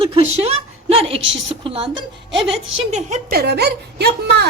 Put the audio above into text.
Kaşığı nar ekşisi kullandım. Evet, şimdi hep beraber yapma.